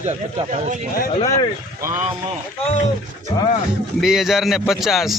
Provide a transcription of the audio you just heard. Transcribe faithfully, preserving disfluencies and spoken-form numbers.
બે હજાર ને પચાસ.